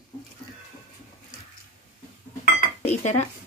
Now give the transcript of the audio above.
ಈ ಥರ.